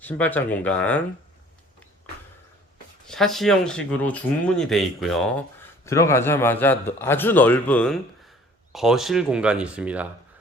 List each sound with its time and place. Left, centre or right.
0.0 s a man's voice: centre
3.1 s a man's voice: centre